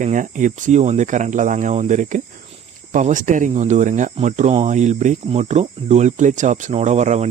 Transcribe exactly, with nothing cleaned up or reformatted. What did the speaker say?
எஃப்சியும் வந்து கரண்ட்டில் தாங்க வந்துருக்கு. பவர் ஸ்டேரிங் வந்து வருங்க மற்றும் ஆயில் பிரேக் மற்றும் டுவல் கிளச் ஆப்ஷனோட வர்ற வண்டி.